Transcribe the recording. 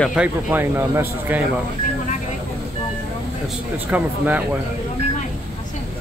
Yeah, paper plane messed his game up. It's coming from that way.